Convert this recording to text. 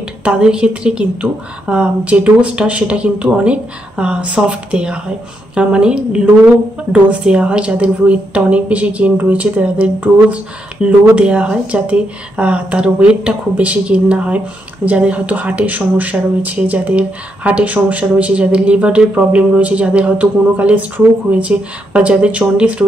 তাদের ক্ষেত্রে কিন্তু যে ডোজটা সেটা কিন্তু অনেক সফট দেওয়া হয়, মানে লো ডোজ দেওয়া হয়। যাদের ওয়েটটা অনেক বেশি গেন রয়েছে তাদের ডোজ লো দেওয়া হয়, যাতে তার ওয়েটটা খুব বেশি গেন না হয়। যাদের হয়তো হার্টের সমস্যা রয়েছে, যাদের লিভারের প্রবলেম রয়েছে, যাদের হয়তো কোনো কালে স্ট্রোক হয়েছে বা যাদের জন্ডিস।